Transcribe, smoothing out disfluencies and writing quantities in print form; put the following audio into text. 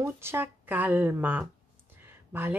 Mucha calma, ¿vale?